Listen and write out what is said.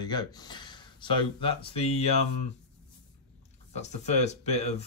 There you go. So that's the first bit of